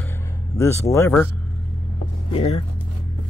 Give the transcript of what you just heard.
This lever here.